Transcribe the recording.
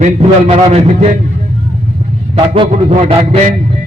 Principal madam এসেছেন, তাকেও কোনো সময় ডাকবেন।